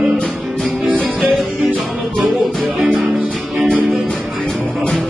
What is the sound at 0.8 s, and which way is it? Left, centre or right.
Music, right.